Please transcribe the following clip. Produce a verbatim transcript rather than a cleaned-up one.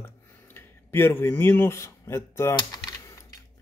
Первый минус — это